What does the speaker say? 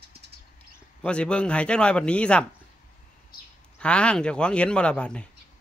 ว่าสิเบิ่งให้จักหน่อยบัดหนีซ้ำ หาฮังเจ้าของเห็นบ่ล่ะบาดนี้